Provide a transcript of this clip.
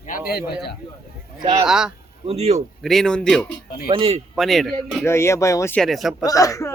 આ ઊંધિયું. ગ્રીન ઊંધિયું. પનીર. પનીર. જો ये भाई होशियार है, सब पता है.